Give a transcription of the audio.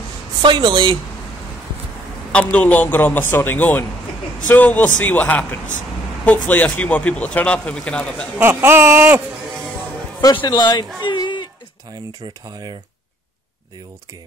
Finally, I'm no longer on my sodding own. So we'll see what happens. Hopefully a few more people will turn up and we can have a bit of... First in line. Time to retire the old game.